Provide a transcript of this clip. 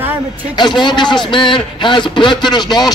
As long as this man has breath in his nostrils.